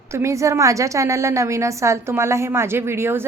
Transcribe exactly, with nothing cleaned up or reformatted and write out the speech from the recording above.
तुम्ही जर माझ्या चॅनलला नवीन असाल, तुम्हाला हे माझे व्हिडिओ जर.